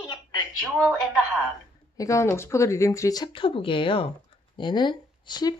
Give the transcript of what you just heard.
The jewel in the hub. 이건 Oxford Reading Tree chapter book이에요. 얘는 10.